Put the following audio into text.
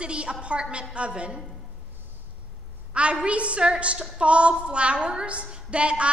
City apartment oven. I researched fall flowers that